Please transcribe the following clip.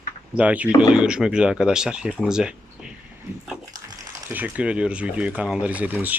Bir dahaki videoda görüşmek üzere arkadaşlar. Hepinize teşekkür ediyoruz videoyu kanalda izlediğiniz için.